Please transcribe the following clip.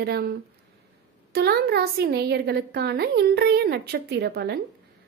நிறம். துலாம் ராசி நேயர்களுக்கான இன்றைய நட்சத்திர பலன்.